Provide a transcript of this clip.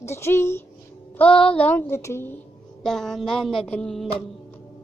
The tree, fall down the tree. Dun dun dun dun dun.